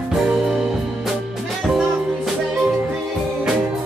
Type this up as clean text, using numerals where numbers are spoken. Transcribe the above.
May not be say anything.